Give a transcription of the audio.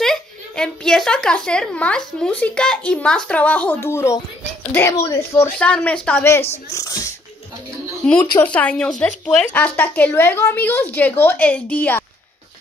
Empieza a hacer más música y más trabajo duro. Debo de esforzarme esta vez. Muchos años después, hasta que luego, amigos, llegó el día.